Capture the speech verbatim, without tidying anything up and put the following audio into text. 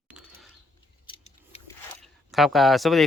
ครับก็สวัสดี